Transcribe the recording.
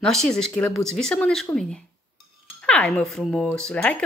No, ce zici, Chilăbuț, vii să mănânci cu mine? Hai, mă, frumosule, hai că